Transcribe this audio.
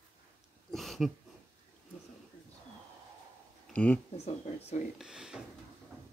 This little bird's sweet.